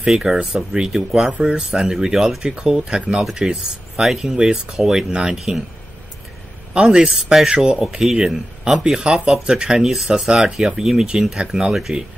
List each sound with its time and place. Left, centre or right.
0.0 s speech: centre
6.7 s speech: centre